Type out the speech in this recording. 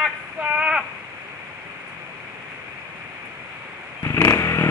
くそー。